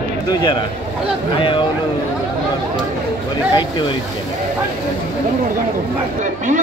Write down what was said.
ತೂಜಾರ ಅವಳು ಒರಿ ಕೈಟೆ ಒರಿದ್ದೆ.